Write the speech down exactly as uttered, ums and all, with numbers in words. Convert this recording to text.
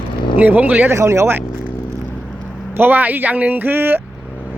นี่ผมก็เหลือแต่ข้าวเหนียวไว้ เพราะว่าอีกอย่างหนึ่งคือ